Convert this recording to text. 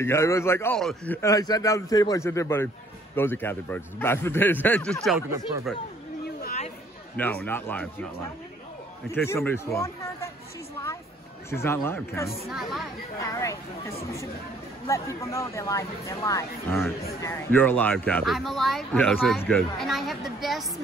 I was like, oh, and I sat down at the table. I said to everybody, those are Kathy Burgess mashed potatoes. I just tell them they're perfect. Are you live? No, not live, not live. In case somebody's warn her that she's live? She's not live, Karen. She's not live. All right, because you should let people know they're live if they're live. All right. You're alive, Kathy. I'm alive. Yes, that's good. And I have the best.